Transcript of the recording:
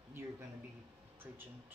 You're going to be preaching.